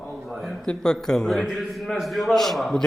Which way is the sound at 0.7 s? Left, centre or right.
Centre.